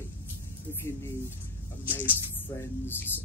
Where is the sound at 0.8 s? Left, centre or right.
Centre.